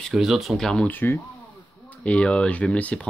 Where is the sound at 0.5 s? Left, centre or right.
Centre.